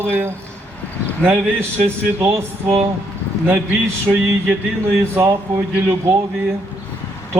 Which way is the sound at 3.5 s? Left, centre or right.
Right.